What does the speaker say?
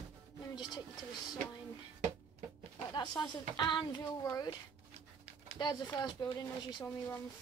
Let me just take you to the sign. Right, that sign says Anneville Road. There's the first building, as you saw me run